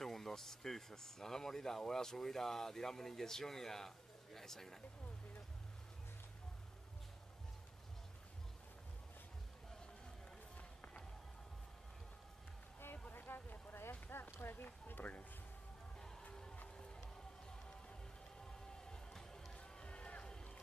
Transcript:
Segundos, ¿qué dices? Nos vemos ahorita, voy a subir a tirarme una inyección y a desayunar. Por acá, que por allá está, por aquí. Por aquí.